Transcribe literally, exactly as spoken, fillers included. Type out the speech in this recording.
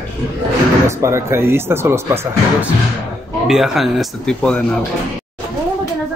Donde los paracaidistas o los pasajeros viajan en este tipo de nave.